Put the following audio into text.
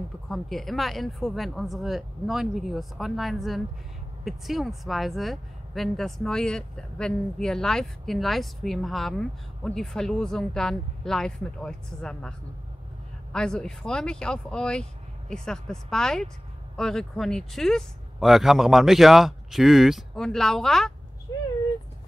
Bekommt ihr immer Info, wenn unsere neuen Videos online sind, beziehungsweise wenn wir live den Livestream haben und die Verlosung dann live mit euch zusammen machen. Also ich freue mich auf euch. Ich sag bis bald. Eure Conny, tschüss. Euer Kameramann Micha, tschüss. Und Laura, tschüss.